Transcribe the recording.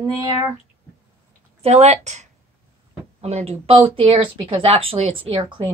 In there, fill it. I'm going to do both ears because actually it's ear clean.